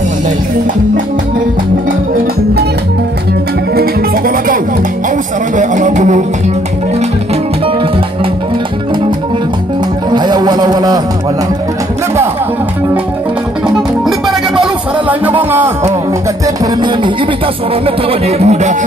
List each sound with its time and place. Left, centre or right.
5.6 s music: right
10.1 s a sound: centre
13.7 s music: centre
17.8 s speech: right